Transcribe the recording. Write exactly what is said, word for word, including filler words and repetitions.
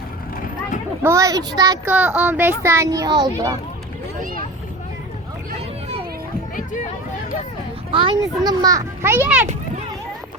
Baba üç dakika on beş saniye oldu. Aynısını ma... Hayır.